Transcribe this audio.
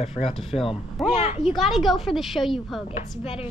I forgot to film. Yeah, you got to go for the shoyu poke. It's better.